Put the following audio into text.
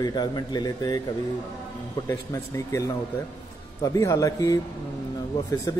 Retirement ले लेते हैं, कभी उनको टेस्ट मैच नहीं खेलना होता है। तो अभी हालांकि वो फिर से भी।